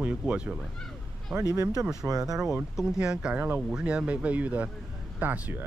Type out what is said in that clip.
于过去了。我说你为什么这么说呀？他说我们冬天赶上了50年没未遇的大雪。